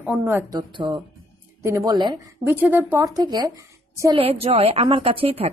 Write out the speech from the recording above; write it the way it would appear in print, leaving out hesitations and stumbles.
অন্য এক তথ্য। তিনি বললেন, বিচ্ছেদের পর থেকে ছেলে জয় আমার কাছেই থাকে।